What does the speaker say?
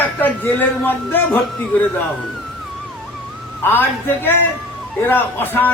একটা জেলের মধ্যে ভর্তি করে দেওয়া হলো। আজ থেকে এরা।